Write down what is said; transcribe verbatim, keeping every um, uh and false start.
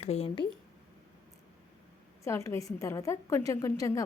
వేయండి. సాల్ట్ వేసిన తర్వాత కొంచెం కొంచెంగా.